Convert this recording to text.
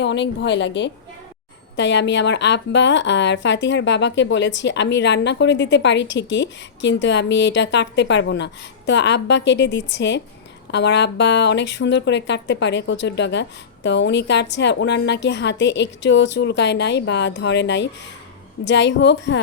অনেক ভয় লাগে। তাই আমি আমার আব্বা আর ফাতিহার বাবাকে বলেছি আমি রান্না করে দিতে পারি ঠিকই, কিন্তু আমি এটা কাটতে পারবো না। তো আব্বা কেটে দিচ্ছে। আমার আব্বা অনেক সুন্দর করে কাটতে পারে কচুর ডগা, তো উনি কাটছে আর ওনার নাকি হাতে একটুও চুলকায় নাই বা ধরে নাই। যাই হোক।